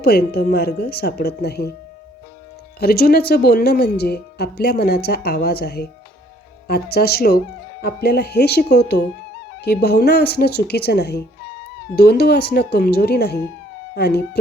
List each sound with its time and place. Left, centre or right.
0.0 s speech: left
2.8 s speech: left